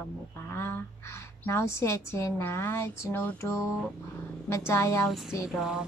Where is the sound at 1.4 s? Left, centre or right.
Left.